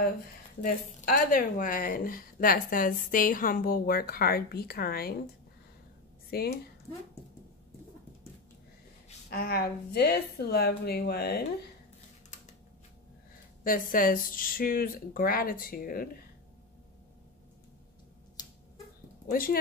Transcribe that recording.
This other one that says stay humble, work hard, be kind. See? I have this lovely one that says choose gratitude, which,